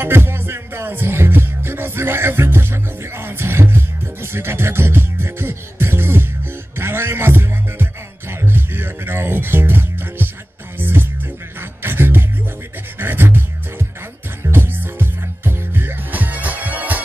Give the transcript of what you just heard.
Before same dancer. You know see what every question, every answer. Peku sika peku, peku, peku. Gara imasiwa ndene uncle. Hear me now. Pattern shut down system lock. Anywhere we there, now it's uptown, downtown, house and front. Yeah.